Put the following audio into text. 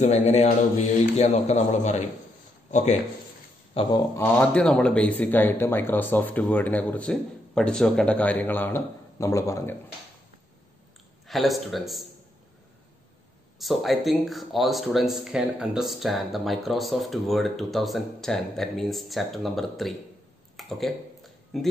എങ്ങനെയാണ് ഉപയോഗിക്കുക എന്നൊക്കെ നമ്മൾ പറയും. ഓക്കെ, അപ്പോൾ ആദ്യം നമ്മൾ ബേസിക്കായിട്ട് മൈക്രോസോഫ്റ്റ് വേർഡിനെ കുറിച്ച് പഠിച്ചു വെക്കേണ്ട കാര്യങ്ങളാണ് നമ്മൾ പറഞ്ഞത്. Hello students. So I think all students can understand the Microsoft Word 2010, that means chapter number 3. Okay. In